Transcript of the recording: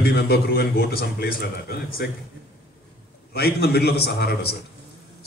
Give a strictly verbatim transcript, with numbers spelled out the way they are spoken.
Member crew and go to some place like that. Huh? It's like right in the middle of the Sahara Desert.